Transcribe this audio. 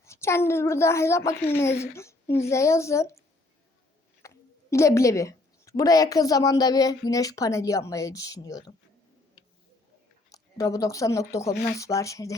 Kendiniz burada hesap makinenize yazın. Leblebi. Buraya yakın zamanda bir güneş paneli yapmayı düşünüyorum. Robo90.com'dan sipariş edelim.